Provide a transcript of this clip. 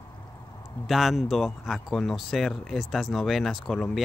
Dando a conocer estas novenas colombianas.